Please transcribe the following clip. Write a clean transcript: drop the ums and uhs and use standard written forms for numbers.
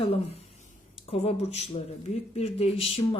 Bakalım Kova burçları, büyük bir değişim.